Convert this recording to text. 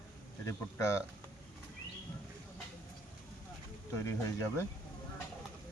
রিপোর্টটা তৈরি হয়ে যাবে।